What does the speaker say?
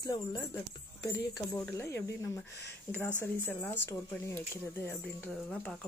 உள்ள இந்த பெரிய கபோர்டில் எப்படி நம்ம கிராசரிஸ் எல்லாம் ஸ்டோர் பண்ணி வைக்கிறது அப்படின்றத தான் பார்க்க.